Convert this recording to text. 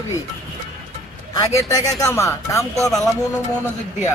আগে টাকা কামা, কাম কর ভালো মনোযোগ দিয়া।